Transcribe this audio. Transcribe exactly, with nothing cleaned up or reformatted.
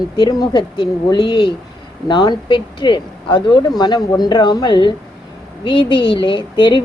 திருமுகத்தின் ஒளியை நான் பெற்று அதோடு மனம் ஒன்றாமல் வீதியிலே தெரு.